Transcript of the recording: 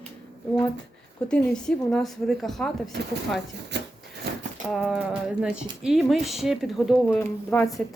От. Коти не всі, бо у нас велика хата, всі по хаті. Значить, і ми ще підгодовуємо 20.